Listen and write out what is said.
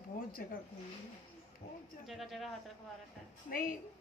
बहुत जगह घूमी, बहुत जगह जगह हाथ रखवा रखा है। नहीं।